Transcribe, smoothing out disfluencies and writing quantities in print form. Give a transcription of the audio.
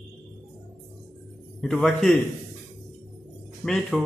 মিঠু পাখি, মিঠু।